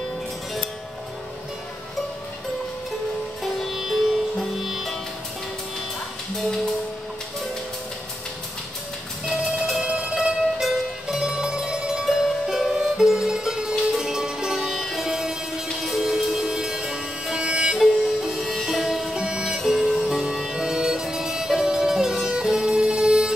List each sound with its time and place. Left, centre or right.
3.4 s music: centre
6.3 s music: centre
9.2 s telephone bell ringing: centre
9.8 s cowbell: centre
10.6 s music: centre
17.7 s music: centre
19.1 s music: centre
19.5 s music: centre